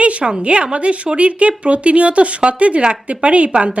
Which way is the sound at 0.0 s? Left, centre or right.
Right.